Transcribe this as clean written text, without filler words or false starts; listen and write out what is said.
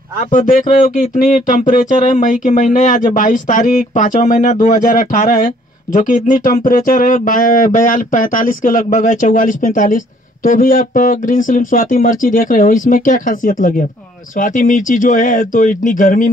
आप देख रहे हो कि इतनी टेम्परेचर है मई के महीने, आज 22 तारीख 5वां महीना 2018 है, जो कि इतनी टेम्परेचर है 42-45 के लगभग है, 44-45, तो भी आप ग्रीन स्लिम स्वाति मिर्ची देख रहे हो, इसमें क्या खासियत लगी आपको? स्वाति मिर्ची जो है तो इतनी गर्मी।